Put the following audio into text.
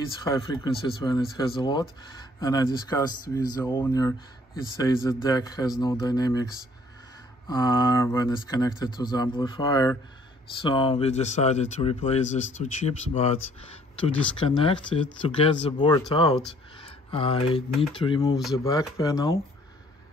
High frequencies when it has a lot, and I discussed with the owner, it says the DAC has no dynamics when it's connected to the amplifier. So we decided to replace these two chips, but to disconnect it, to get the board out, I need to remove the back panel.